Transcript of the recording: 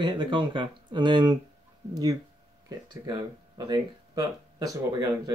Hit the conker, and then you get to go, I think. But that's what we're going to do.